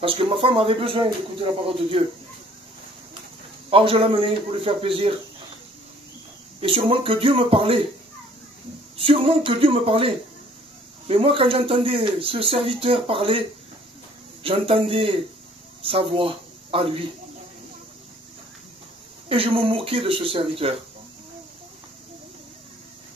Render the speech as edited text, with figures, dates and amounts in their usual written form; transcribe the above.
Parce que ma femme avait besoin d'écouter la parole de Dieu. Alors je l'amenais pour lui faire plaisir. Et sûrement que Dieu me parlait. Sûrement que Dieu me parlait. Mais moi, quand j'entendais ce serviteur parler, j'entendais sa voix à lui. Et je me moquais de ce serviteur.